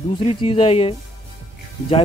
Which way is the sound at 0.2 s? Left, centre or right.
Centre.